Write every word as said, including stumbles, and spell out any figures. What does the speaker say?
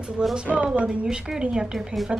It's a little small, well then you're screwed and you have to pay for